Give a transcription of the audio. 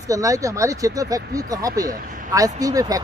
करना है कि हमारे क्षेत्र में फैक्ट्री कहाँ पे है, आइसक्रीम पे।